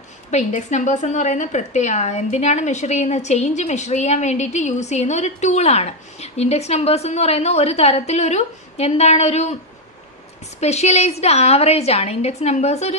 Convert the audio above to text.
അപ്പോൾ index numbers എന്ന് പറയുന്ന പ്രത്യേക എന്തിനാണ് മെഷർ ചെയ്യുന്നത്? ചേഞ്ച് മെഷർ ചെയ്യാൻ വേണ്ടിയിട്ട് യൂസ് ചെയ്യുന്ന ഒരു ടൂളാണ് ഇൻഡെക്സ് നമ്പേഴ്സ് എന്ന് പറയുന്ന. ഒരു തരത്തിലൊരു എന്താണ്, ഒരു സ്പെഷ്യലൈസ്ഡ് ആവറേജ് ആണ് ഇൻഡെക്സ് നമ്പേഴ്സ്. ഒരു